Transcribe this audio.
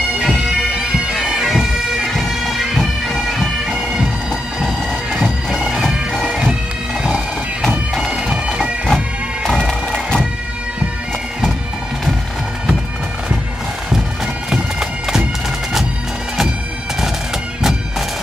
(no speech)